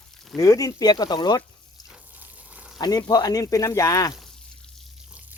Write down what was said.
หรือดินเปียกก็ต้องลด อันนี้เพราะอันนี้เป็นน้ำยา